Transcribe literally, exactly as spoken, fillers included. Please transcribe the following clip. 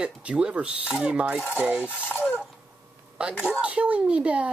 Do you ever see my face? Uh, you're killing me, Dad.